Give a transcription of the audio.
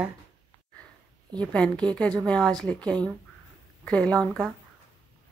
ये पैनकेक है जो मैं आज लेके आई हूँ क्रेलॉन का।